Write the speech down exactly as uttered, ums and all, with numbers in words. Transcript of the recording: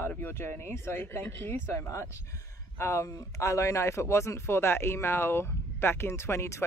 Of your journey. So thank you so much. Um, Ilona, if it wasn't for that email back in twenty twelve,